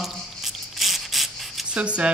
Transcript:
So sad.